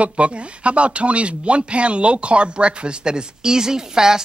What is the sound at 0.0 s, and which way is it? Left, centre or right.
Speech, right.